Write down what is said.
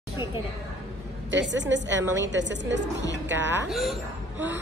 This is Miss Emily. This is Miss Pika.